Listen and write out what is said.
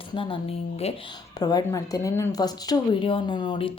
ನಾನು ನಿಮಗೆ ಪ್ರೊವೈಡ್ ಮಾಡ್ತೇನೆ. ನಾನು ಫಸ್ಟು ವೀಡಿಯೋನ ನೋಡಿ.